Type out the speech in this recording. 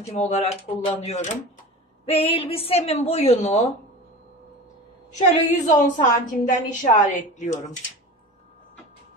Olarak kullanıyorum. Ve elbisemin boyunu şöyle 110 santimden işaretliyorum.